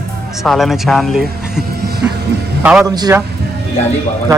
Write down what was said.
साल्याने चहा आणली. बाबा, तुमची चहा? झाली बाबा.